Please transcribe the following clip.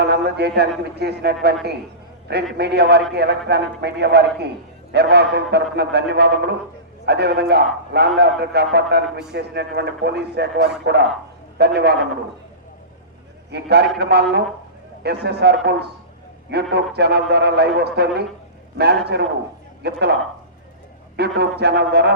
అందజేయడానికి విచ్చేసినటువంటి print media వారికి, electronic media వారికి నిర్వాహకుల తరఫున ధన్యవాదములు. అదేవిధంగా ల్యాండ్ ఆర్డర్ కాపాడటానికి విచ్చేసినటువంటి పోలీస్ శాఖ వారికి కూడా ధన్యవాదములు. ఈ కార్యక్రమాలను SSR bulls YouTube channel ద్వారా లైవ్ వస్తుంది. మేళ్లచెరువు గిత్తల యూట్యూబ్ ఛానల్ ద్వారా.